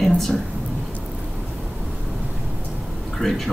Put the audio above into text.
Answer. Great job.